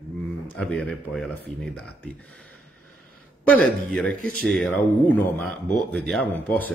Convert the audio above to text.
avere poi alla fine i dati. Vale a dire che c'era uno, ma boh, vediamo un po' se